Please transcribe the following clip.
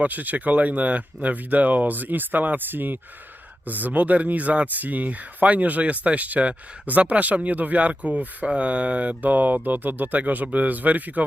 Zobaczycie kolejne wideo z instalacji, z modernizacji. Fajnie, że jesteście. Zapraszam niedowiarków do tego, żeby zweryfikować.